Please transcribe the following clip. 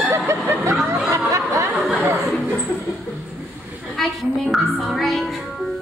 I can make this all right.